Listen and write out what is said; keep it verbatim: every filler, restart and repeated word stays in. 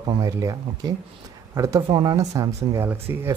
വരില്ല. ഓക്കെ, അടുത്ത ഫോണാണ് സാംസങ് ഗാലക്സി.